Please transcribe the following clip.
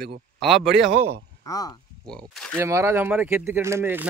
देखो, आप बढ़िया हो? हाँ। वाह। ये महाराज हमारे खेती करने में एक।